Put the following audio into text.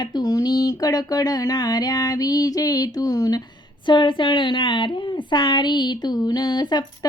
तुनी कडकडणाऱ्या विजेतून, सळसळणाऱ्या सारीतून सप्त.